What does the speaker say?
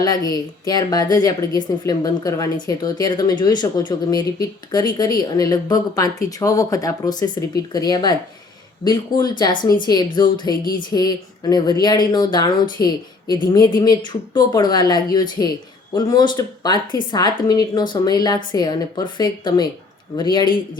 લાગે ત્યારબાદ જ આપણે ગેસની ફ્લેમ બંધ કરવાની છે. તો અત્યારે તમે જોઈ શકો છો કે મેં રિપીટ કરી કરી અને લગભગ 5થી 6 વખત આ પ્રોસેસ રિપીટ કર્યા બાદ બિલકુલ ચાસણી છે એબ્ઝોર્વ થઈ ગઈ છે અને વરિયાળીનો દાણો છે એ ધીમે ધીમે છૂટો પડવા લાગ્યો છે. ઓલમોસ્ટ 5થી 7 મિનિટનો સમય લાગશે અને પરફેક્ટ તમે વરિયાળી.